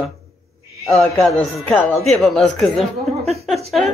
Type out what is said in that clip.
Avokadosuz kahvaltı yapamaz kızım.